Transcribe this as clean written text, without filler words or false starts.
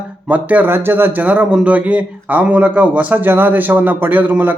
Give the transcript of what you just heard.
ಮತ್ತೆ ರಾಜ್ಯದ ಜನರ ಮುಂದೋಗಿ ಆ ಮೂಲಕ ಹೊಸ ಜನಾದೇಶವನ್ನು ಪಡೆಯೋದ್ರ ಮೂಲಕ.